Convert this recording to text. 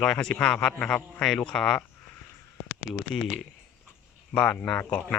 155 พัดนะครับ ให้ลูกค้า อยู่ที่ บ้านนากอก